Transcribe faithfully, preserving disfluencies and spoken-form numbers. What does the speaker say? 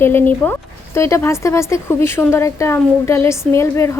টেলে নিব। তো এটা ভাজতে ভাজতে খুবই সুন্দর একটা মুগ ডালের স্মেল বের।